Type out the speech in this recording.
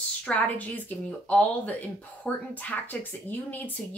Strategies, giving you all the important tactics that you need so